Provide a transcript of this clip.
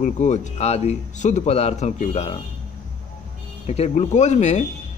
Glucose आदि शुद्ध पदार्थों के उदाहरण। ठीक है, ग्लूकोज में